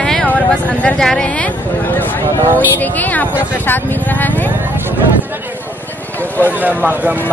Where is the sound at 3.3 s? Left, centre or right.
Centre.